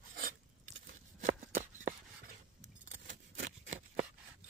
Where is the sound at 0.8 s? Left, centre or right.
Right.